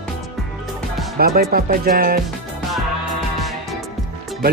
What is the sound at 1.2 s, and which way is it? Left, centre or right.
Speech, right.